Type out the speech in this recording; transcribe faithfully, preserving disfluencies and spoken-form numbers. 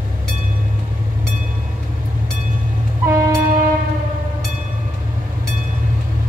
(no speech)